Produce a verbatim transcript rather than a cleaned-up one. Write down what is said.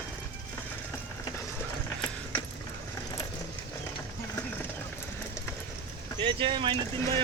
પેয়েছে মাইনুদ্দিন ভাই।